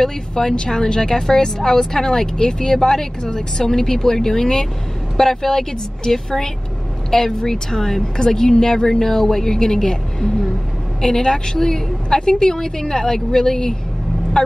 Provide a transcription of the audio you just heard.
Really fun challenge. Like at first I was kind of like iffy about it because I was like, so many people are doing it, but I feel like it's different every time because like you never know what you're gonna get. And it actually, I think the only thing that like really I